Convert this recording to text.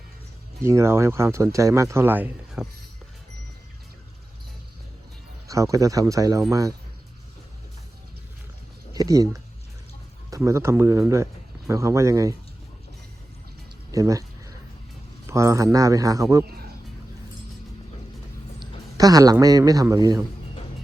ยิ่งเราให้ความสนใจมากเท่าไหร่ครับ เขาก็จะทำใส่เรามาก เฮ็ดหยัง ทำไมต้องทำมือนั้นด้วย หมายความว่ายังไง เห็นไหม พอเราหันหน้าไปหาเขาปุ๊บ ถ้าหันหลังไม่ทำแบบนี้ครับ